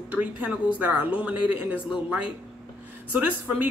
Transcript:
Three pentacles that are illuminated in this little light. So this, for me,